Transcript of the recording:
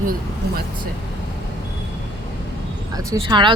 ঘুমাচ্ছে। আজকে সারা।